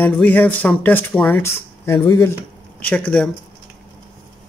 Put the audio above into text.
And we have some test points and we will check them.